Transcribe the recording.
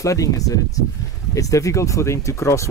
Flooding is that it's difficult for them to cross.